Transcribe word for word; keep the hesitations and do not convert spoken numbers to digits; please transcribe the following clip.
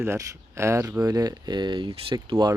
Eğer böyle e, yüksek duvar.